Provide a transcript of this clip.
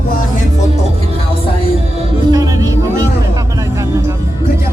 ว่าเห็นฝนตกเห็นหาวใส ดูเจ้าหน้าที่เขาวิ่งไปทำอะไรกันนะครับ คือจะ